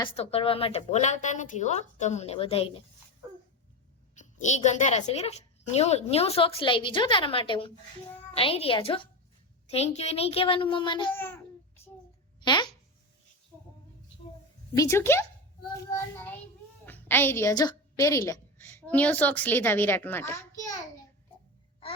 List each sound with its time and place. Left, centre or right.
0.2 s a woman's voice: left
4.1 s a woman's voice: left
11.1 s speech: centre
12.4 s speech: centre
13.5 s a sound: centre
14.8 s a child's voice: centre